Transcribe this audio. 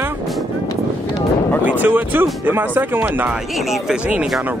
We 2 and 2. In my second one, nah, you ain't even fishing. You ain't even got no